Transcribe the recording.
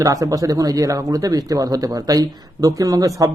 আশেপাশে দেখুন এই যে এলাকাগুলোতে বৃষ্টিপাত হতে পারে। তাই দক্ষিণবঙ্গের সব